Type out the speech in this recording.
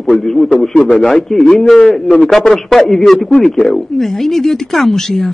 Πολιτισμού, το Μουσείο Μπενάκη, είναι νομικά πρόσωπα ιδιωτικού δικαίου. Ναι, είναι ιδιωτικά μουσεία.